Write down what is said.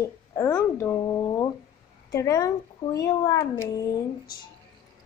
Andou tranquilamente.